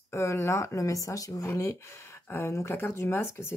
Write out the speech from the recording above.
Là, le message, si vous voulez. Donc la carte du masque, c'est